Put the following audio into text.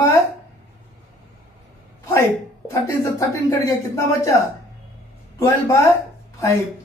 5, 13 से 13 कट गया, कितना बचा 12/5।